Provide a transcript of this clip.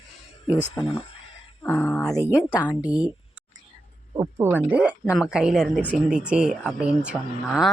Use பண்ணணும். அதையும் தாண்டி உப்பு வந்து நம்ம கையிலேருந்து சிந்திச்சு அப்படின்னு சொன்னால்.